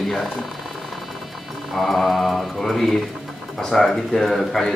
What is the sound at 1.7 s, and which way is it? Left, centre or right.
Speech, centre.